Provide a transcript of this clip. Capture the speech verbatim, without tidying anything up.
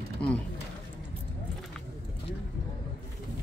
Mm.